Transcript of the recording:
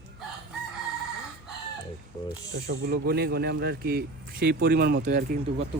তো সবগুলো গনে গনে আমরা আর কি সেই পরিমাণ মতো আর কি কিন্তু গর্ত।